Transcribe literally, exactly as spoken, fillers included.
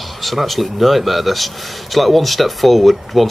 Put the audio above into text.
It's an absolute nightmare, this. It's like one step forward, one